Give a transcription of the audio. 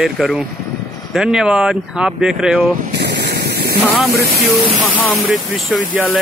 करूं। धन्यवाद। आप देख रहे हो महामृत्यु महाअमृत विश्वविद्यालय।